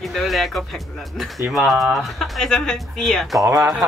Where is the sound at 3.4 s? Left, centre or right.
Right.